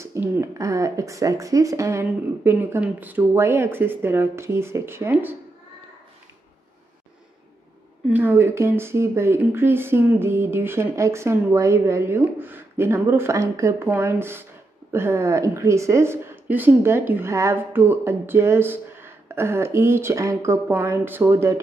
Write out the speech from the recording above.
In x-axis, and when it comes to y-axis there are three sections. Now you can see by increasing the division x and y value, the number of anchor points increases. Using that, you have to adjust each anchor point so that